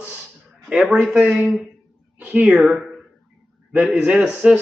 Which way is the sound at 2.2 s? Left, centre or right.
Right.